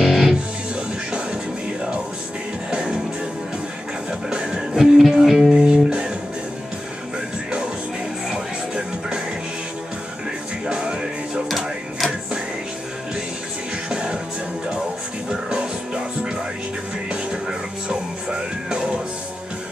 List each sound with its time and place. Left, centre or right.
0.0 s music: centre
0.7 s music: right
2.7 s music: right
4.1 s music: centre
5.7 s music: right
8.3 s music: centre
10.7 s music: centre
11.4 s music: centre
13.8 s music: right
15.5 s music: right